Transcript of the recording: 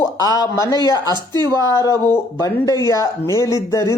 ಆ ಮನೆಯ ಅಸ್ತಿವಾರವು ಬಂಡೆಯ ಮೇಲಿದ್ದರಿಂದ.